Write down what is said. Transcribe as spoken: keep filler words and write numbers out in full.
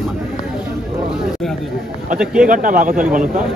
अच्छा, के घटना भएको छ अलिक भन्नुहोस् त।